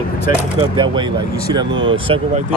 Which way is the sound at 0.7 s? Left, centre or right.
Centre.